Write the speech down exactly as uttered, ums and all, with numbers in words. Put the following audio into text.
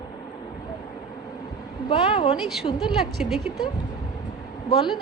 বাহ, অনেক সুন্দর লাগছে, দেখি তো বলেন।